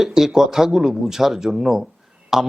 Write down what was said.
এই কথাগুলো বুঝার জন্য।